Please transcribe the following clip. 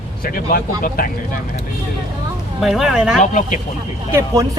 เสร็จเรียบร้อยปุ๊บเราแต่งเลยได้ไหมครับ หมายว่าอะไรนะ เราเก็บผลผลิตแล้ว เก็บผล